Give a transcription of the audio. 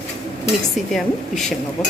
মিক্সিতে আমি পিষে নেবো।